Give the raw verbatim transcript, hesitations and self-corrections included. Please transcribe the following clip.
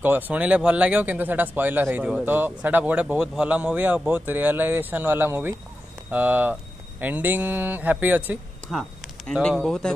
ଶୁଣିଲେ ଭଲ ଲାଗିବ, କିନ୍ତୁ ସେଟା ସ୍ପଏଲର ହେଇଯିବ। ତ ସେଟା ଗୋଟେ ବହୁତ ଭଲ ମୁଭି ଆଉ ବହୁତ ରିଅଲାଇଜେସନ ବାଲା movie. Ending happy ଅଛି। ହଁ, ଏଣ୍ଡିଂ ବହୁତ।